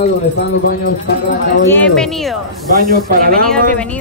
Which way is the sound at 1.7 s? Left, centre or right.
Centre.